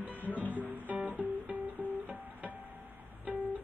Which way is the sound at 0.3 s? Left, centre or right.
Left.